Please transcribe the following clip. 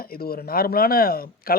இது ஒரு நார்மலான.